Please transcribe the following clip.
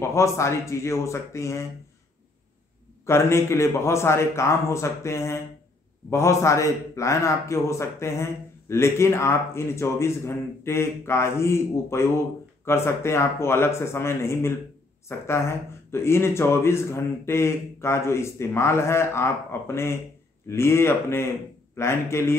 बहुत सारी चीज़ें हो सकती हैं, करने के लिए बहुत सारे काम हो सकते हैं, बहुत सारे प्लान आपके हो सकते हैं, लेकिन आप इन 24 घंटे का ही उपयोग कर सकते हैं, आपको अलग से समय नहीं मिल सकता है। तो इन 24 घंटे का जो इस्तेमाल है आप अपने लिए, अपने प्लान के लिए।